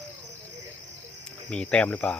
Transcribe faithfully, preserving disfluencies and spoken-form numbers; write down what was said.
มีแต้มหรือเปล่า